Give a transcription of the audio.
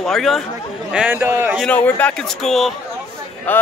Larga, and you know, we're back in school.